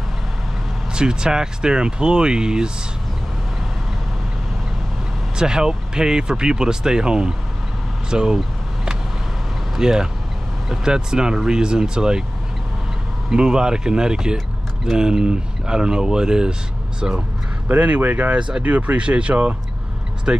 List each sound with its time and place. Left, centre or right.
0.9 s speech: right
5.4 s speech: right
9.8 s speech: right
13.3 s speech: right
17.6 s speech: right
18.3 s speech: right
18.6 s speech: right
18.9 s speech: right